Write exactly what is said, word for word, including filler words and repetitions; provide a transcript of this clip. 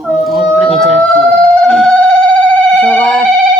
এই যে। সবাই।